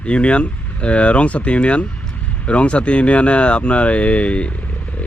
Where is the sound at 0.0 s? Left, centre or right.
Centre.